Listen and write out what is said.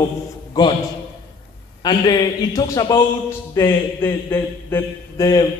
Of God. And it talks about the